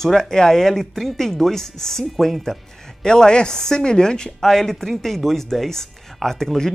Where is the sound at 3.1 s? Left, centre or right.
Centre.